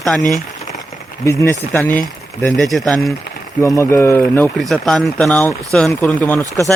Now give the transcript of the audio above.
ताणे, बिझनेसचे ताणे, धंद्याचे ताण किंवा मग नोकरीचा ताण तणाव सहन करून तो माणूस कसा.